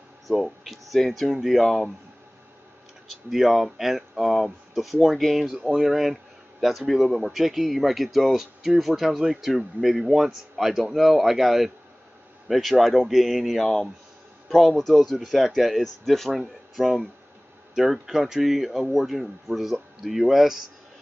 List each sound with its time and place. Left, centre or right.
0.3 s speech: centre
3.3 s speech: centre